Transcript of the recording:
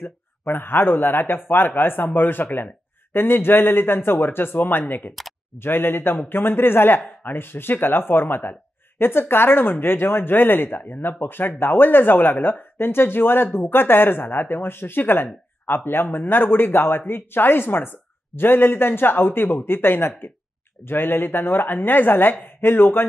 पण हा डोलारा त्या फार काळ सांभाळू शकल्या नाही. त्यांनी जयललितांचं वर्चस्व मान्य केलं. जयललिता मुख्यमंत्री झाल्या आणि शशिकला फॉर्मात आल्या. याचं कारण म्हणजे जेव्हा जयललिता यांना पक्षात डावललं जाऊ लागलं, त्यांच्या जीवाला धोका तयार झाला, तेव्हा शशिकलांनी आपल्या मन्नारगुडी गावातली 40 माणसं जयललितांच्या अवतीभोवती तैनात केली. जयललितांवर अन्याय झालाय हे लोकांच्या